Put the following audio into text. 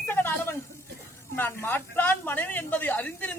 நான் மாற்றான் மனைவி என்பதை அறிந்திருந்த.